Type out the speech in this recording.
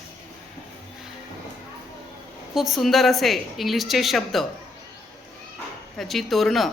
खूप सुंदर असे इंग्लिशचे शब्द, त्याची तोरणं.